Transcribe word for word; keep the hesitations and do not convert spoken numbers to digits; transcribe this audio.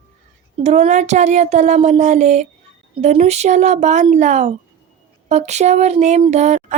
द्रोणाचार्य त्याला म्हणाले, धनुष्याला बाण लाव, पक्ष्यावर नेम धर.